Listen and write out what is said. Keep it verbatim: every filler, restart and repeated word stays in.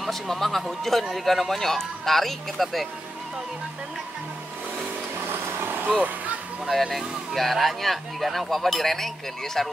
Masih mama ngahujeun jiga namanya. Tarik kita teh. Tuh, mun aya Neng Tiaranya jigana ku Abah direnengkeun ieu.